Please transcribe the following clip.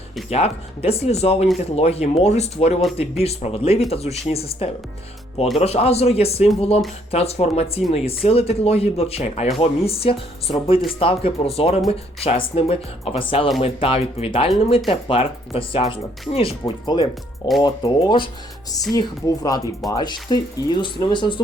Як децентралізовані технології можуть створювати більш справедливі та зручні системи. Подорож Азро є символом трансформаційної сили технології блокчейн, а його місія зробити ставки прозорими, чесними, веселими та відповідальними тепер досяжна, ніж будь-коли. Отож, всіх був радий бачити і зустрінемося наступного.